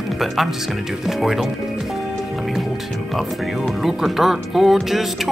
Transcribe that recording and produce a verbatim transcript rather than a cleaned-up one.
But I'm just gonna do the turtle. Let me hold him up for you. Look at that gorgeous.